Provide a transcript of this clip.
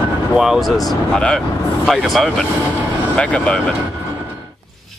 Wowzers. I know. Mega moment. Mega moment.